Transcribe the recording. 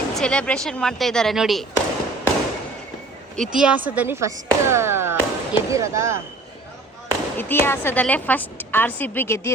Celebration ಮಾಡ್ತಾ ಇದ್ದಾರೆ ನೋಡಿ. ಇತಿಹಾಸದಲ್ಲಿ ಫಸ್ಟ್ ಗೆದ್ದಿರೋದಾ? ಇತಿಹಾಸದಲ್ಲೇ ಫಸ್ಟ್ RCB.